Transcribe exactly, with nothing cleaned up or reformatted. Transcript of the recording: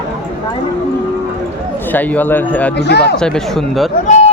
শাহিওয়ালের আহ, দুটি বাচ্চা বেশ সুন্দর।